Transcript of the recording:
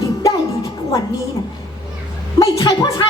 ได้ดีทุกวันนี้นะ ไม่ใช่เพราะชาย